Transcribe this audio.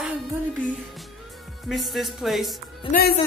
I'm gonna be miss this place. And then